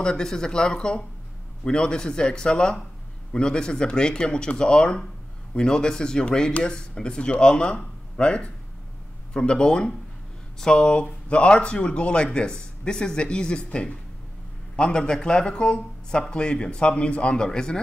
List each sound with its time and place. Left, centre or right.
0.0 s speech: centre